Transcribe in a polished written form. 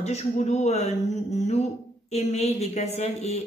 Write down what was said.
نقولوا nous aimer les gazelles et.